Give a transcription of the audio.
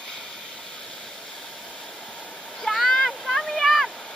Shan, come here.